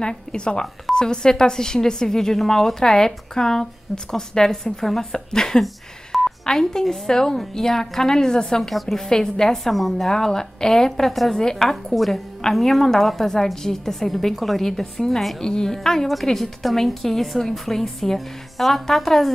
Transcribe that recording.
né, isolado. Se você está assistindo esse vídeo numa outra época, desconsidere essa informação. A intenção e a canalização que a Pri fez dessa mandala é para trazer a cura. A minha mandala, apesar de ter saído bem colorida assim, né? E eu acredito também que isso influencia. Ela tá trazendo